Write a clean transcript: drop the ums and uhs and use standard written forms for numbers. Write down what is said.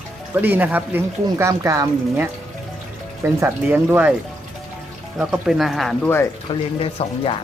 ก็ดีนะครับ เลี้ยงกุ้งก้ามกรามอย่างเงี้ย เป็นสัตว์เลี้ยงด้วย แล้วก็เป็นอาหารด้วยเขาเลี้ยงได้สองอย่าง